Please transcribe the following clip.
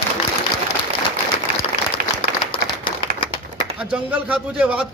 આ જંગલ ખાતું જે વાત.